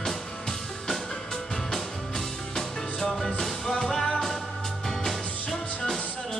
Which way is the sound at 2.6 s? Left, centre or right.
Centre.